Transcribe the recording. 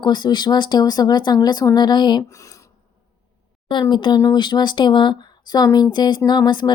विश्वास ठेव, सगळं चांगलंच होणार आहे. तर मित्रांनो, विश्वास ठेवा, स्वामींचे नामस्मरण.